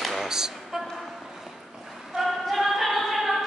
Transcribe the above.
Cross.